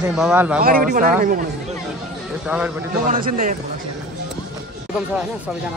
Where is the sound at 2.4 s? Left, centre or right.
Centre.